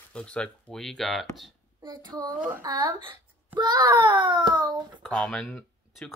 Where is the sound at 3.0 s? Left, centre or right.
Right.